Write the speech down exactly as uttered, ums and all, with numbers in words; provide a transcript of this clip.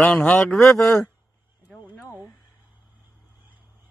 Groundhog River. I don't know.